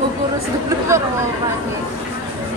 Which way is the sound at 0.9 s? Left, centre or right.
Centre.